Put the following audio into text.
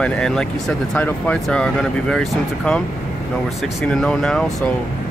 And like you said, the title fights are going to be very soon to come. You know, we're 16-0 now, so.